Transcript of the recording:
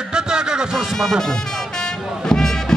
Betaka kaka force maboko.